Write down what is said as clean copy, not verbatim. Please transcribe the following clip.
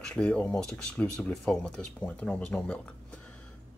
Actually almost exclusively foam at this point and almost no milk.